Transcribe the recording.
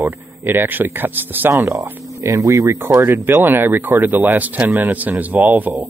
it actually cuts the sound off. And we recorded, Bill and I recorded the last 10 minutes in his Volvo.